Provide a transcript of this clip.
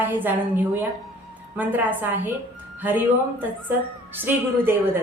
आहे जाणून घेऊया. मंत्र असा आहे, हरिओम तत्सत श्री गुरुदेव.